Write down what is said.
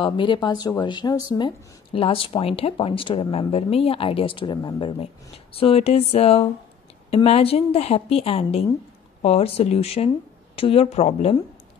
मेरे पास जो वर्जन है उसमें लास्ट पॉइंट है points to remember में या ideas to remember में। So it is imagine the happy ending और solution to your problem.